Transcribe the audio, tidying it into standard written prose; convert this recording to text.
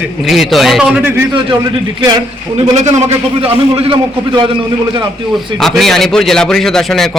গৃহীত হয়েছে। অলরেডি গৃহীত হয়েছে, অলরেডি ডিক্লেয়ার্ড। উনি বলেছেন আমাকে কপি, আমি বলেছিলাম কপি দেওয়ার জন্য, উনি বলেছেন আপনি ওয়েবসাইটে। আপনি আনিপুর জেলা পরিষদ আসনের।